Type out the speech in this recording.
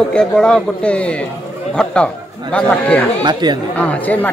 କେବଳ ଗୋଟେ ଘଟ ବା ମାଠିଆ। ମାଟି। ହଁ, ସେ।